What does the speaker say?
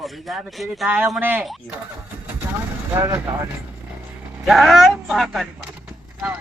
જાય તો કેવી થાય હમણે. જય મહાકાલી.